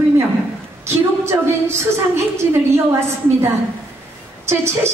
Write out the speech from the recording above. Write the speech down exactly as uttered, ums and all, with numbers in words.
불며 기록적인 수상 행진을 이어왔습니다. 제칠십.